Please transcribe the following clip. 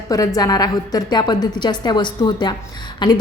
परत जाणार आहोत. तर त्या पद्धतीच्याच त्या वस्तू होत्या आणि.